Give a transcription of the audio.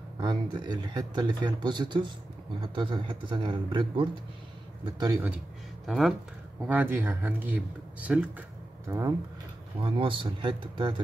عند الحتة اللي فيها ال positive، ونحطها حتة تانية على ال breadboard بالطريقة دي، تمام. وبعديها هنجيب سلك، تمام، وهنوصل الحتة بتاعة.